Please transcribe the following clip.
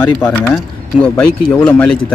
மாதிரி பாருங்கள். உங்கள் பைக்கு எவ்வளோ மைலேஜ்.